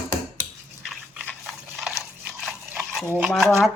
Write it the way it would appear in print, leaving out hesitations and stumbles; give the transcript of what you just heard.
તો મારો હાથ.